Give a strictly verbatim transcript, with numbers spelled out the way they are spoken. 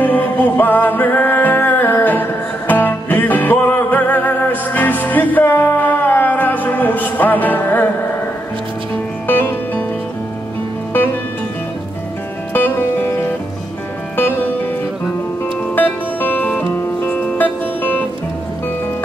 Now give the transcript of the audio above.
Που πάνε οι χορδές της κιθάρας μου σπάνε.